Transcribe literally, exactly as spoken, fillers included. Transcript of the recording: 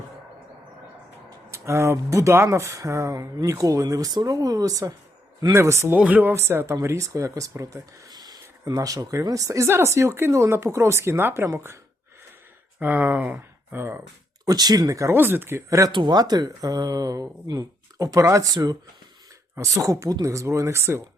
Е, Буданов е, ніколи не висловлювався, не висловлювався там різко якось проти нашого керівництва. І зараз його кинули на Покровський напрямок е, е, очільника розвідки рятувати е, ну, операцію сухопутних збройних сил.